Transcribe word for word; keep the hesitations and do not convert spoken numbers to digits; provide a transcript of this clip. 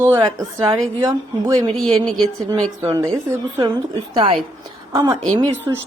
Olarak ısrar ediyor. Bu emiri yerine getirmek zorundayız ve bu sorumluluk üste ait. Ama emir suç.